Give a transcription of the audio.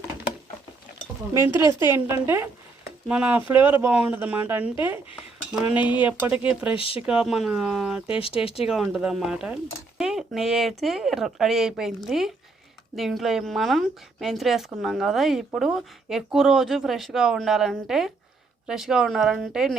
మెంతులు వేస్తే ఏంటంటే మన ఫ్లేవర్ బాగుంటుంది అన్నమాట. అంటే మన నెయ్యి ఎప్పటికీ ఫ్రెష్గా మన టేస్టీగా ఉంటుంది అన్నమాట. నెయ్యి అయితే రెడీ అయిపోయింది. దీంట్లో మనం మెంతులు వేసుకున్నాం కదా. ఇప్పుడు ఎక్కువ రోజు ఫ్రెష్గా ఉండాలంటే.